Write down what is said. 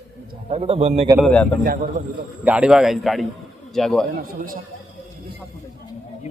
झाटा कुठं बंद नाही करत आहे आता मी. गाडी बघा guys, गाडी जॅगवार.